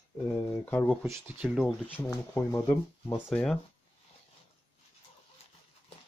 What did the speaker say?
Kargo poşeti kirli olduğu için onu koymadım masaya.